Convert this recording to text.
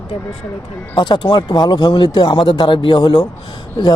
বরিশালেই থাকবো। আচ্ছা, তোমার একটু ভালো ফ্যামিলিতে আমাদের দ্বারা বিয়ে হলো।